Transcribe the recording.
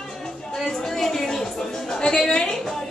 But it's really on your knees. Okay, ready?